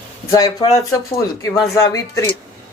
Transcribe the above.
जायफळाचं फूल किंवा जावित्री.